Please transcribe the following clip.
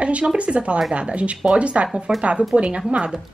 A gente não precisa estar largada, a gente pode estar confortável, porém arrumada.